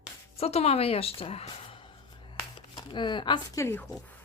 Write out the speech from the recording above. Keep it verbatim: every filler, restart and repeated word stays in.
Co tu mamy jeszcze? As kielichów.